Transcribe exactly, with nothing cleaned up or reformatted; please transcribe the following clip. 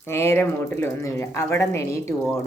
നേരെ മൂട്ടിൽ വന്ന് വീഴും. അവിടെ നിന്ന് എണീറ്റ് ഓടും.